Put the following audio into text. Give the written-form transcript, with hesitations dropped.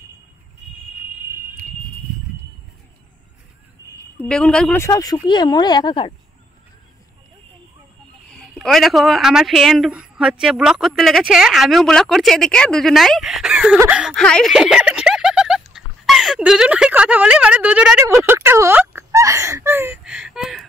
বেগুন গাছগুলো সব শুকিয়ে মরে একাকার। ওই দেখো আমার ফ্রেন্ড হচ্ছে ব্লগ করতে লেগেছে, আমিও ব্লগ করছি এদিকে, দুজনাই হাই ফ্রেন্ড, দুজনাই কথা বলি, মানে দুজনারই ব্লগটা হোক।